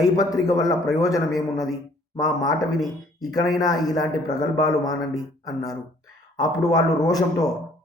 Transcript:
కైపత్రిక వల్ల ప్రయోజనమేమున్నది? మా మాట విని ఇకనైనా ఇలాంటి ప్రగల్భాలు మానండి అన్నారు. అప్పుడు వాళ్ళు రోషంతో.